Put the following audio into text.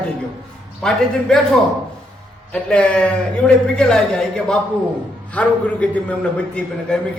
ગયો. પાટે જઈને બેઠો એટલે એવડે પીકે લાગી ગયા કે બાપુ, સારું કર્યું કે તમે અમને બત્તી આપીને. અમે.